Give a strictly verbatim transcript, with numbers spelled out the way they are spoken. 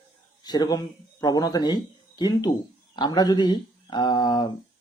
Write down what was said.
সেরকম প্রবণতা নেই। কিন্তু আমরা যদি আহ,